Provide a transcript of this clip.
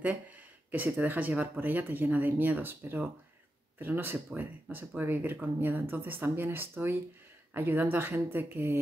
Que si te dejas llevar por ella te llena de miedos, pero no se puede, no se puede vivir con miedo. Entonces también estoy ayudando a gente que